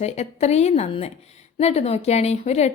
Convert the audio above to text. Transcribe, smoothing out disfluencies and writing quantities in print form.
എത്രയും നന്ന്. എന്നിട്ട് നോക്കിയാണി ഒരു